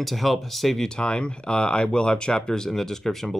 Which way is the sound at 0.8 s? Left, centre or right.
Left.